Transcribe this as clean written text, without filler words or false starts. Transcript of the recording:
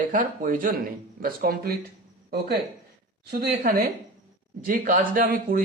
লেখার প্রয়োজন নেই, ব্যাস কমপ্লিট। ওকে, শুধু এখানে যে কাজটা আমি করি।